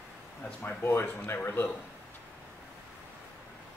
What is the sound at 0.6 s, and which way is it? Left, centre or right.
A man's voice, left.